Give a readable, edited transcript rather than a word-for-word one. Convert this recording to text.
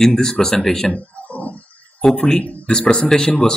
in this presentation. Hopefully, this presentation was